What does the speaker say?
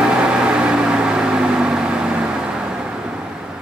(no speech)